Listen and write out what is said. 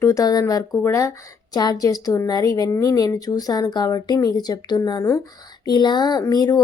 2000 వరకు కూడా ఛార్జ్ చేస్తూ ఉన్నారు. ఇవన్నీ నేను చూసాను కాబట్టి మీకు చెప్తున్నాను. ఇలా మీరు.